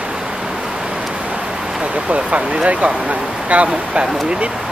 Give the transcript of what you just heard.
เราจะเปิดฝั่งนี้ได้ก่อนประมาณ9โมง8โมงนิดๆ